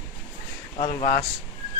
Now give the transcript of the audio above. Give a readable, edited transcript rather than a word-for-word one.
Wat een baas.